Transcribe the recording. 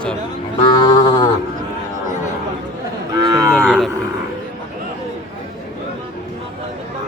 সুন্দর গেটআপ কিন্তু।